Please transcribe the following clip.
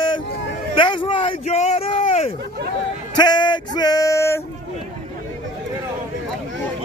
That's right, Jordan. Texas.